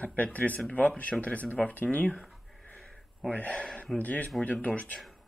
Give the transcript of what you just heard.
Опять 32, причем 32 в тени. Ой, надеюсь, будет дождь.